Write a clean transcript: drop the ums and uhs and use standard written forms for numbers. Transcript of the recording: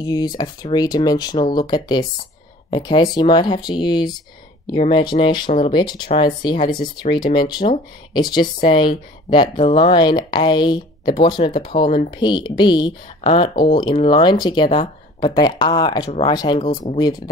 Use a three-dimensional look at this. Okay, so you might have to use your imagination a little bit to try and see how this is three-dimensional. It's just saying that the line A, the bottom of the pole, and B aren't all in line together, but they are at right angles with